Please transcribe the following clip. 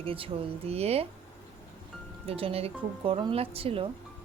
ঝোল দিয়ে দুজনেরই খুব গরম লাগছিল।